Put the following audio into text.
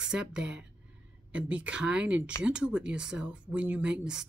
Accept that and be kind and gentle with yourself when you make mistakes.